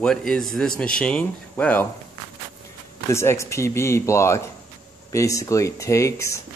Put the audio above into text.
What is this machine? Well, this XPB block basically takes